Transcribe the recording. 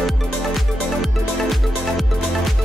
(no speech)